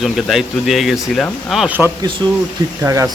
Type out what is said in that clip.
একজনকে দায়িত্ব দিয়ে গেছিলাম, আমার সব কিছু ঠিকঠাক আছে।